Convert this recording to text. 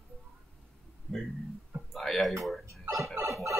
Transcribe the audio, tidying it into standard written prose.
Maybe. Yeah, you were. I was one.